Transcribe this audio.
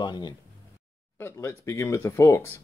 Signing in. But let's begin with the forks.